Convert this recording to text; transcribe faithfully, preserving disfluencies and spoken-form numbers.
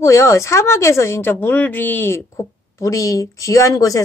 고요. 사막에서 진짜 물이 물이 귀한 곳에.